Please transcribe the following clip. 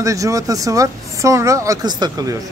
De cıvatası var. Sonra akız takılıyor.